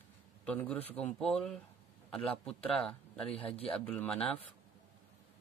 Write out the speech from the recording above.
Tuan Guru Sekumpul adalah putra dari Haji Abdul Manaf.